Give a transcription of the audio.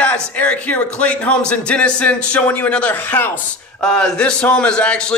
Guys, Eric here with Clayton Homes in Denison, showing you another house. This home is actually